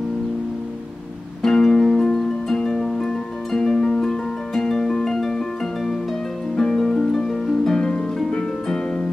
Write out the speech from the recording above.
(no speech)